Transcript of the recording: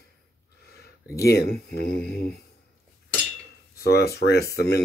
Again. So let's rest them in.